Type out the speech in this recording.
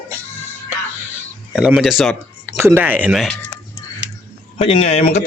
แล้วมันจะสอดขึ้นได้เห็นไหม เพราะยังไงมันก็